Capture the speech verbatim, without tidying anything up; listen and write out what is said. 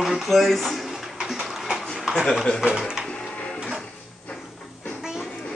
Place.